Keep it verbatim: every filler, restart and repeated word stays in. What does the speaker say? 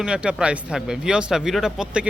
একটা প্রাইস থাকবে। ভিউয়ার্সরা, ভিডিওটা প্রত্যেকে।